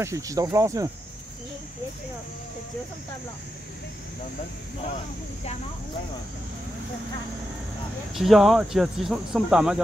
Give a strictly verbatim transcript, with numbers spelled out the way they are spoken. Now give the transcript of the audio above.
是几道老师。只要只只送送大嘛。